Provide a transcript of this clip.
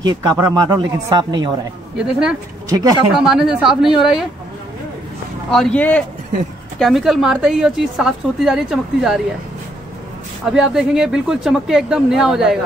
ये कपड़ा मार रहा हूँ लेकिन साफ नहीं हो रहा है। ये देख रहे हैं, ठीक है, कपड़ा मारने से साफ नहीं हो रहा है ये, और ये केमिकल मारते ही ये चीज़ साफ होती जा रही है, चमकती जा रही है। अभी आप देखेंगे बिल्कुल चमक के एकदम नया हो जाएगा।